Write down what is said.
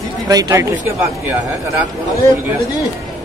Right. उसके बाद क्या है, रात भर खुल गया।